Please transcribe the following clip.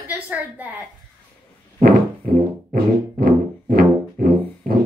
Just heard that.